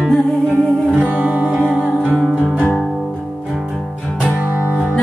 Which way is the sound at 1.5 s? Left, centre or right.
Left.